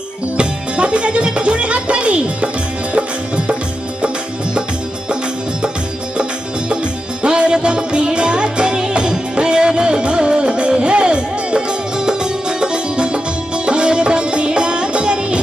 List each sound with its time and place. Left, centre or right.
0.4 s music: right
7.2 s music: centre